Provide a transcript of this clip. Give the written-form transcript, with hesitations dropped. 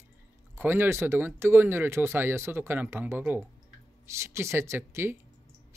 건열소독은 뜨거운 열을 조사하여 소독하는 방법으로 식기세척기,